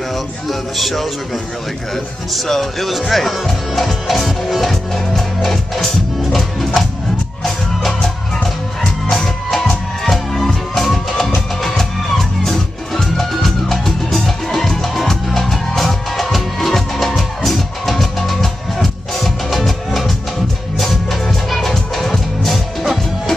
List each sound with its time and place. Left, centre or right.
0.1 s a man's voice: centre
7.4 s music: centre